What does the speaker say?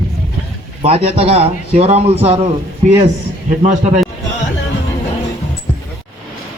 బాధ్యతగా Sivaramulu sir PS head master.